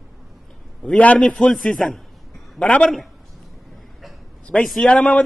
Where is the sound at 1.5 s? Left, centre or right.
Centre.